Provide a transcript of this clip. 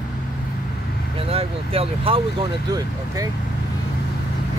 And I will tell you how we're gonna do it, okay?